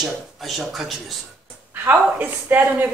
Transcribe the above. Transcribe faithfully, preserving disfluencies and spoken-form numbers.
Asia countries. How is that on your